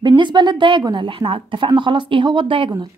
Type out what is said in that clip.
بالنسبة لل diagonal، إحنا اتفقنا خلاص إيه هو ال diagonal.